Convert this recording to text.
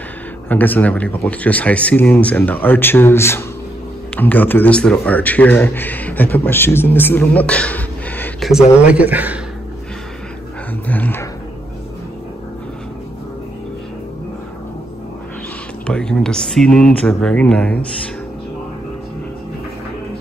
I guess it's not really vault, just high ceilings and the arches. And go through this little arch here. I put my shoes in this little nook because I like it. And then, but even the ceilings are very nice.